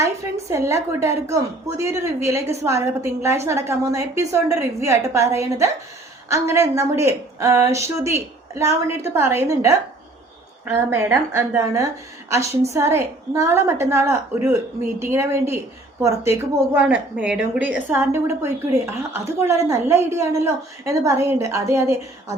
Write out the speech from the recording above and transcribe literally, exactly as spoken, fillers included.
Hi friends, എല്ലാ കൂട്ടുകാർക്കും പുതിയൊരു റിവ്യൂയിലേക്ക് സ്വാഗതം. അപ്പോൾ തിങ്കളാഴ്ച നടക്കാൻ പോകുന്ന എപ്പിസോഡിന്റെ റിവ്യൂ ആയിട്ട് പറയണത്, അങ്ങനെ നമ്മുടെ ശ്രുതി ലാവണ്യടുത്ത് പറയുന്നുണ്ട്, മേഡം എന്താണ് അശ്വിൻ സാറേ നാളെ മറ്റന്നാളെ ഒരു മീറ്റിങ്ങിന് വേണ്ടി പുറത്തേക്ക് പോകുവാണ്, മേഡം കൂടി സാറിന്റെ കൂടെ പോയിക്കൂടെ? ആ അത് കൊള്ളാം, നല്ല ഐഡിയ ആണല്ലോ എന്ന് പറയുന്നുണ്ട്. അതെ അതെ.